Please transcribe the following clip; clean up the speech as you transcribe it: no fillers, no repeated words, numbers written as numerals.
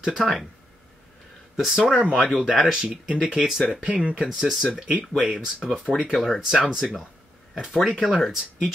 to time. The sonar module datasheet indicates that a ping consists of 8 waves of a 40 kHz sound signal. At 40 kHz, each